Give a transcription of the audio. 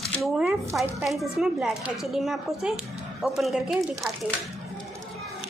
Blue हैं, 5 pens इसमें black है। चलिए मैं आपको इसे ओपन करके दिखाती हूँ।